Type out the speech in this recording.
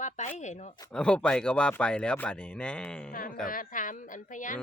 ว่าไปเหรอเนาะ บ่ไปก็ว่าไปแล้วบัดนี้แน่ ถามหาถามอันพยาน